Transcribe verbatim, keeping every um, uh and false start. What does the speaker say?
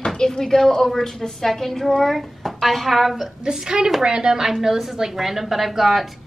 If we go over to the second drawer, I have, this is kind of random, I know this is like random, but I've got